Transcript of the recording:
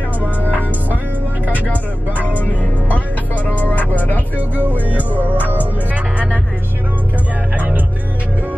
On my hands, I ain't like I got a bounty. I ain't felt alright, but I feel good when you around me. In Anaheim. Yeah, how do you know?